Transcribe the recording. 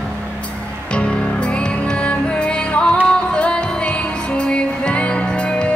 Remembering all the things we've been through.